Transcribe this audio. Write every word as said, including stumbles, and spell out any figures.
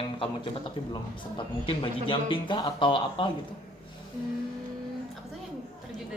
Kamu coba tapi belum sempat, mungkin bungee jumping kah atau apa gitu? Hmm, apa tuh yang terjun?